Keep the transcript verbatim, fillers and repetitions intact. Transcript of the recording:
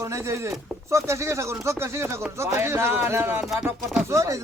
এই যে এই যে চক্কা জিজ্ঞাসা করুন, চক্কা জিজ্ঞাসা করুন, চক্কা জিজ্ঞাসা ভাই, না করুন। না না, নাটক করতাছ। এই।